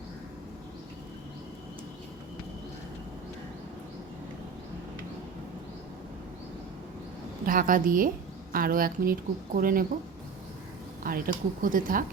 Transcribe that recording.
ঢাকা দিয়ে আরও 1 minute cook করে নেব। আর এটা কুক হতে থাক।